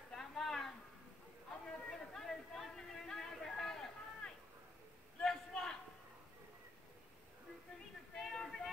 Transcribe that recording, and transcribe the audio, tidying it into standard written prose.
Not mine. I'm gonna put a place on you you ain't never had. Guess what? You think your family's